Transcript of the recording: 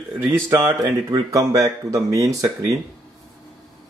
Restart and it will come back to the main screen.